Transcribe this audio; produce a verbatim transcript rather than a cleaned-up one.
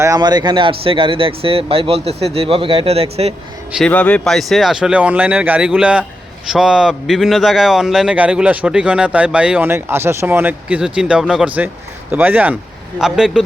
ভাই আমার এখানে আসছে, গাড়ি দেখছে, ভাই বলতেছে যেভাবে গাড়িটা দেখছে সেভাবে পাইছে। আসলে অনলাইনের গাড়িগুলা সব বিভিন্ন জায়গায় অনলাইনে গাড়িগুলা সঠিক হয় না, তাই ভাই অনেক আসার সময় অনেক কিছু চিন্তা ভাবনা করছে। তো ভাইজান, আপনি একটু।